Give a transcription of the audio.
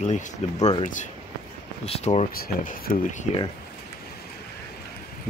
At least the birds, the storks have food here.